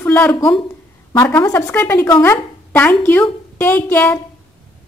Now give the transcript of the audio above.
யூஸ்ஃபுல்லாக இருக்கும். மறக்காமல் சப்ஸ்கிரைப் பண்ணிக்கோங்க. Thank you, take care.